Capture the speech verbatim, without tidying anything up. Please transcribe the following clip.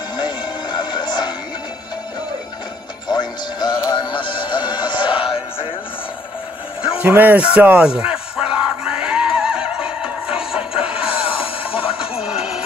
Main addressee. The point that I must emphasize is... Two minutes song. Sniff without me! So prepare for the cool.